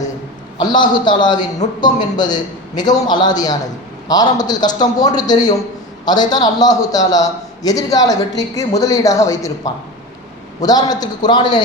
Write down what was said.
அல்லாஹு தாலாவின் நுட்பம் என்பது மிகவும் அலாதியானது. ஆரம்பத்தில் கஷ்டம் போன்று தெரியும், அதைத்தான் அல்லாஹு தாலா எதிர்கால வெற்றிக்கு முதலீடாக வைத்திருப்பான். உதாரணத்திற்கு குரானிலே.